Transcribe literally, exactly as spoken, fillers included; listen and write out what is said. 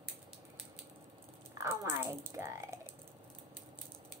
Oh my god.